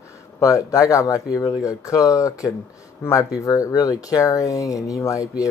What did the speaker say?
But that guy might be a really good cook, and he might be very, really caring, and he might be